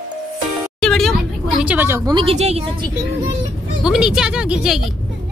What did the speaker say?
नीचे बैठ जाओ, नीचे बैठ जाओ, भूमि गिर जाएगी सच्ची। भूमि नीचे आ जाओ, गिर जाएगी।